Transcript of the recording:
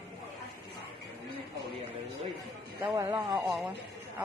ไม่เข้าเรียนเลย แล้ววันลองเอาออกมา